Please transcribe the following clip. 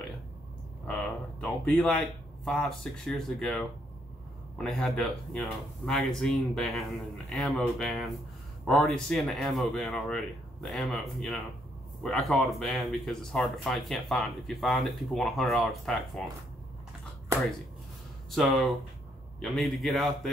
You. Don't be like 5-6 years ago when they had the, you know, magazine ban and ammo ban. We're already seeing the ammo ban already. The ammo, you know, I call it a ban because it's hard to find. You can't find it. If you find it, people want $100 a pack for them. Crazy. So you'll need to get out there.